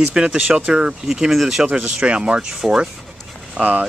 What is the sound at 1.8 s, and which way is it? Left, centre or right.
Speech, right.